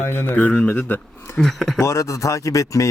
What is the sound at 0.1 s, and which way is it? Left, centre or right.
Speech, left.